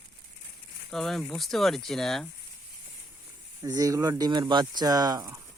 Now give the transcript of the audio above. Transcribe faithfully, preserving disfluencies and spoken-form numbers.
তবে আমি বুঝতে পারছি না যে এগুলো ডিমের বাচ্চা।